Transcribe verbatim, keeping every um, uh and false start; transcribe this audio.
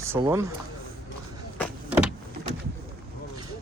Салон.